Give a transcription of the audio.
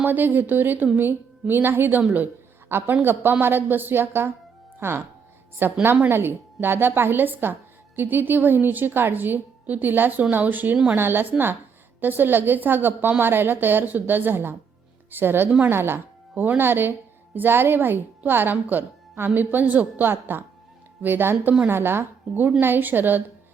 मध्ये घेतोय रे तुम्ही, मी नाही दमलोय. आपण गप्पा मारत बसूया का? हां. सपना म्हणाली, दादा पाहिलंस का किती ती वहिनीची काळजी. तू तिला सुनावशील म्हणालास ना, तसं लगेच हा गप्पा मारायला तयारसुद्धा झाला. शरद म्हणाला, हो ना रे, जा रे भाई, तू आराम कर, आम्ही पण झोपतो आता. वेदांत म्हणाला, गुड नाईट शरद.